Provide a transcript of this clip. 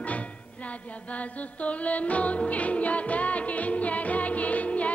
La διαβάζω στο λαιμό και νιάχα και νιάχα και νιάχα.